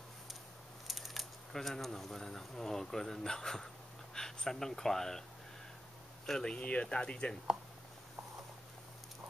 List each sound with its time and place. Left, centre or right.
0.8 s a sound: centre
1.5 s speech: centre
6.2 s speech: centre
6.5 s speech: left